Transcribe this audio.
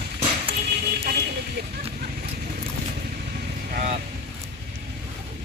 আর।